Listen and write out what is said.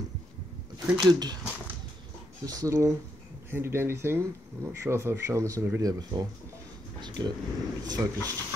I printed this little handy dandy thing. I'm not sure if I've shown this in a video before. Let's get it focused.